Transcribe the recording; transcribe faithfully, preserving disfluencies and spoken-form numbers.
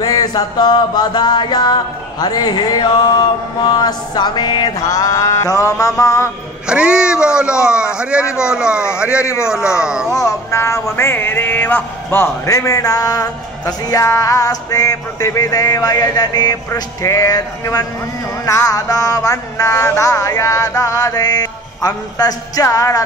सतो बधाय हरिः ॐ समेधा मम। हरि बोल, हरि हरि बोल, हरि हरि बोल। ॐ नाम मे देव वरिमिणा तस्यास्ते पृथिवी देव यजने पृष्ठे वन्नादवन्नादाय दादे अन्तश्चर।